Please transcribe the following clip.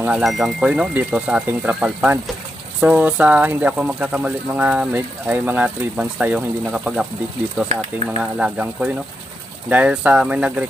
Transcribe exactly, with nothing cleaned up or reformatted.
Mga alagang koi, no, dito sa ating trapal pond. So sa hindi ako magkakamali mga mig, ay mga three months tayo hindi nakapag-update dito sa ating mga alagang koi, no. Dahil sa may nag